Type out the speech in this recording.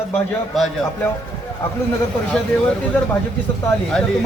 भाजप. भाजप. आपल्या अकलूज नगर परिषदेवरती जर भाजपची सत्ता आली तर आली.